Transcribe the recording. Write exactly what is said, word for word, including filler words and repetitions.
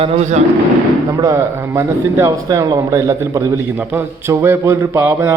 കാരണം എന്ന് വെച്ചാൽ നമ്മുടെ മനസ്സിന്റെ അവസ്ഥയാണല്ലോ നമ്മുടെ എല്ലാത്തിലും പ്രതിഫലിക്കുന്നത്. അപ്പോൾ ചൊവ്വയെ പോലൊരു പാപന.